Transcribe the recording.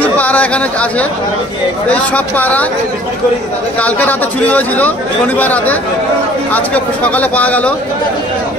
পায়রা এখানে আছে, এই সব পায়রা কালকে রাতে চুরি হয়েছিল, শনিবার রাতে, আজকে সকালে পাওয়া গেল।